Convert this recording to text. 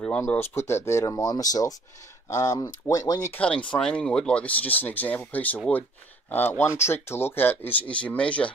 Everyone, but I'll just put that there to remind myself. When you're cutting framing wood, like this is just an example piece of wood, one trick to look at is you measure.